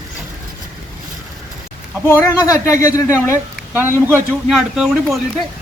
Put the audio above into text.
അപ്പോൾ ഒരെണ്ണം സെറ്റാക്കി വെച്ചിട്ടുണ്ട്. നമ്മൾ കനൽ നമുക്ക് വെച്ചു. ഞാൻ അടുത്തത് കൂടി പോയിട്ട്.